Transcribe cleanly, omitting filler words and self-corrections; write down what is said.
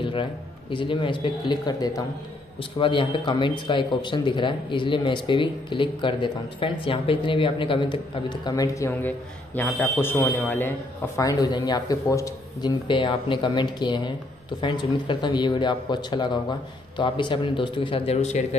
मिल रहा है, इसलिए मैं इस पर क्लिक कर देता हूँ। उसके बाद यहाँ पे कमेंट्स का एक ऑप्शन दिख रहा है, इसलिए मैं इस पर भी क्लिक कर देता हूँ। तो फ्रेंड्स यहाँ पे जितने भी आपने अभी तक कमेंट किए होंगे यहाँ पे आपको शो होने वाले हैं और फाइंड हो जाएंगे आपके पोस्ट जिन पे आपने कमेंट किए हैं। तो फ्रेंड्स उम्मीद करता हूँ ये वीडियो आपको अच्छा लगा होगा, तो आप इसे अपने दोस्तों के साथ ज़रूर शेयर करें।